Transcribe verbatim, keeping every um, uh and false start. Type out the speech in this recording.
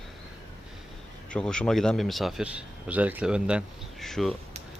Çok hoşuma giden bir misafir. Özellikle önden şu.